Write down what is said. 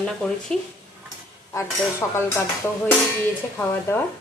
করেছি। আর তো সকালকার তো হয়েই গিয়েছে খাওয়া দাওয়া।